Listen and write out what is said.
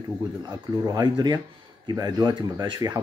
وجود ال achlorhydria، يبقى دلوقتي ما بقاش في.